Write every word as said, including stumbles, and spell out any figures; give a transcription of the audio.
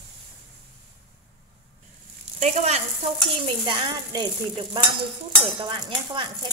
Đây các bạn, sau khi mình đã để thịt được ba mươi phút rồi các bạn nhé, các bạn sẽ